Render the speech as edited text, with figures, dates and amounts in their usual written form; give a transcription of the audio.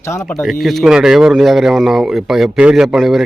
చాలా పడ్డది. ఎక్కించుకున్నాడు ఎవరు? నీ దగ్గర ఏమన్నా పేరు చెప్పండి, ఎవరు?